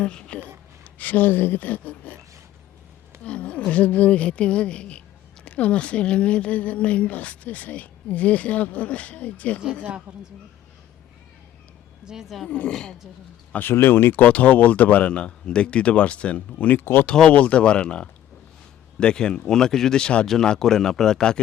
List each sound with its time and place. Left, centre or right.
0.0 s a woman's voice: centre
0.9 s speech: left
3.2 s a woman's voice: left
10.1 s speech: right
12.0 s speech: centre
12.5 s speech: left
12.7 s speech: centre
13.6 s speech: left
14.3 s a woman's voice: left
16.7 s speech: left
17.2 s a woman's voice: left